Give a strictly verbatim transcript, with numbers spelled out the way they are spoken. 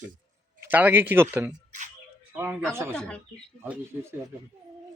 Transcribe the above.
তার আগে কি করতেন? আমি ব্যবসা করছি। হালকা ব্যবসা।